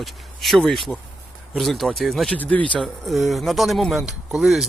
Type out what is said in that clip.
Що вийшло в результаті? Значить, дивіться, на даний момент, коли